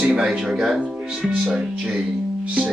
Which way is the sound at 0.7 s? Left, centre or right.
Right.